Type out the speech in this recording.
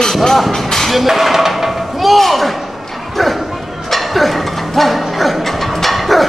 Yeah, man. Come on.